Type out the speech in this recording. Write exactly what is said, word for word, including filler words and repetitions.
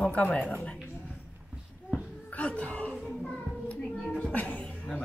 Kameralle. Kato.